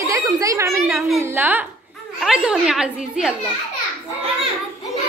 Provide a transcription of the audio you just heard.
أيديكم زي ما عملنا هلا. عدهم يا عزيز، يلا.